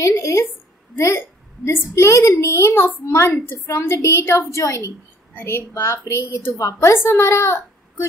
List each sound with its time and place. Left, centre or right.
0.0 s a sound: left
0.9 s a woman's voice: left
5.3 s a woman's voice: left